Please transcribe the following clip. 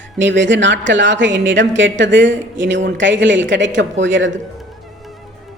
நீ வெகு நாட்களாக என்னிடம் கேட்டது இனி உன் கைகளில் கிடைக்கப் போகிறது.